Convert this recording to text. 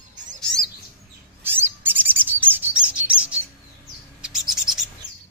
(no speech)